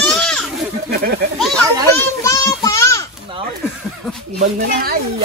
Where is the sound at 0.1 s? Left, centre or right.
Centre.